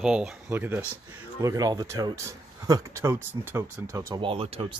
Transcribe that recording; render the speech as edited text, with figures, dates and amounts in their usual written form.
Oh, look at this. Look at all the totes. Look, totes and totes and totes. A wall of totes.